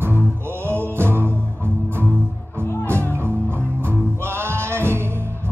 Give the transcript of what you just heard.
Oh, why?